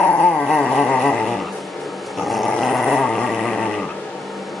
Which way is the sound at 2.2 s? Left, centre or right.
Centre.